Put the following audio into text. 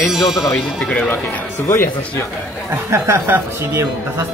炎上とかをいじってくれるわけじゃん。すごい優しいよね。 CDM 出させ